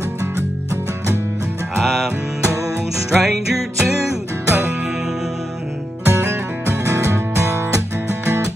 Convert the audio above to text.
I'm no stranger to the rain.